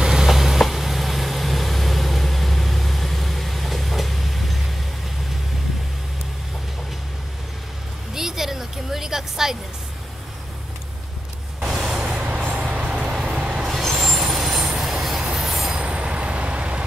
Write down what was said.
ディーゼルの煙が臭いです。